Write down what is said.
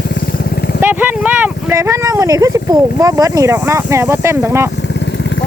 แต่พันมาได้พันมามื้อนี้คือสิปลูกบ่เบิดนี่ดอกเนาะแม่บ่เต็มดอกเนาะ